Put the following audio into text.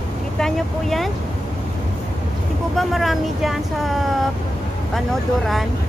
Kita nyo po yan? Di po ba marami dyan sa ano, Duran?